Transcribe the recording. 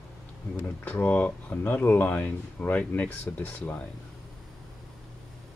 I'm going to draw another line right next to this line.